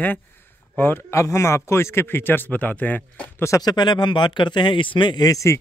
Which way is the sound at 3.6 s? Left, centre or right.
Left.